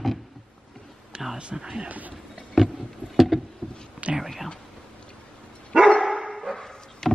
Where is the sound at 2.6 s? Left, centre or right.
Centre.